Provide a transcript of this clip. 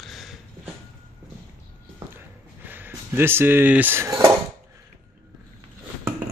This is